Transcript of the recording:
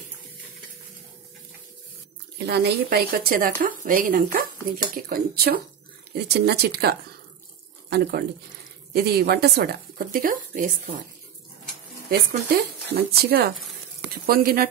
ఇలా నెయ్యి పైకి వచ్చేదాకా వేగినాక దీంట్లోకి కొంచెం, ఇది చిన్న చిట్కా అనుకోండి, ఇది వంట సోడా కొద్దిగా వేసుకోవాలి. వేసుకుంటే మంచిగా పొంగినట్టు.